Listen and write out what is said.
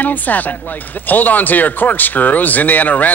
Channel 7. Hold on to your corkscrews. Indiana.